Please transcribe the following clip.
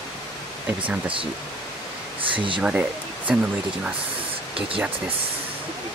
エビさんたち、炊事場で全部剥いていきます。激アツです。